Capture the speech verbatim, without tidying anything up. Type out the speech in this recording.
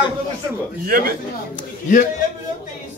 Burada dursun mu? Yemi. Ye.